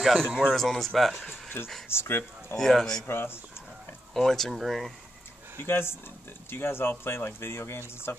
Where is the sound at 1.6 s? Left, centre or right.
Left.